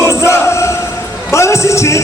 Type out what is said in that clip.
Barış için.